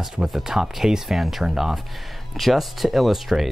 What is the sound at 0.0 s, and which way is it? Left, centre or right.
Speech, centre.